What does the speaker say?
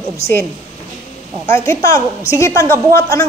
of sin. Okay, kita sige tang gabuhat anang.